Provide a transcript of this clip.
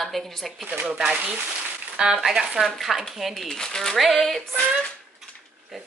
They can just like pick a little baggie. I got some cotton candy grapes. Good.